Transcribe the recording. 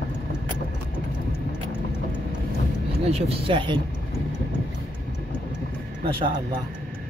هنا نشوف الساحل ما شاء الله.